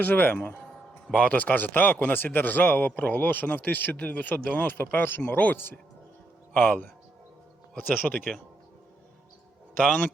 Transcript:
Живемо. Багато скаже, так, у нас є держава проголошена в 1991 році. Але оце що таке? Танк.